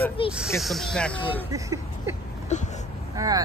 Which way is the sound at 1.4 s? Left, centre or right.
Centre.